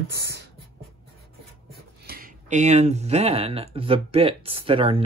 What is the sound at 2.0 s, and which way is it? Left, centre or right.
Speech, right.